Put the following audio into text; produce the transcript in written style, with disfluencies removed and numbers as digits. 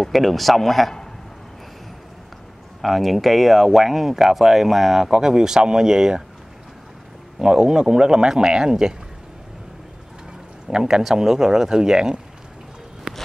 Cái đường sông á ha. Những cái quán cà phê mà có cái view sông cái gì ngồi uống nó cũng rất là mát mẻ anh chị, ngắm cảnh sông nước rồi rất là thư giãn.